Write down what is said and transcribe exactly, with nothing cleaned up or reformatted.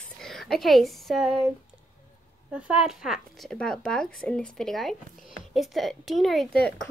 Okay, so the third fact about bugs in this video is that, do you know that